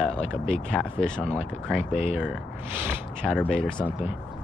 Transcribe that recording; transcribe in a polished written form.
Like a big catfish on like a crankbait or chatterbait or something.